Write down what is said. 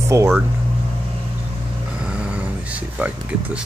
Ford. Let me see if I can get this.